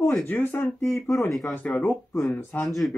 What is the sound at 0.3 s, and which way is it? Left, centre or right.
Speech, left.